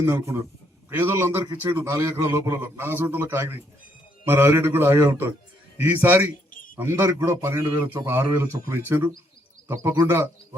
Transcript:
అనుకున్నారు. పేదోళ్ళందరికీ ఇచ్చేయండు 4 ఎకరాల లోపల, నా సొంటలకు ఆగినాయి, మరి ఆ రేటు కూడా ఆగే ఉంటుంది. ఈసారి అందరికి కూడా 12,000 చొప్పున 6,000 చొప్పున ఇచ్చారు. తప్పకుండా.